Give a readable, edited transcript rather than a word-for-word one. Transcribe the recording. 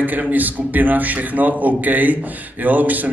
Krevní skupina, všechno OK, jo, už jsem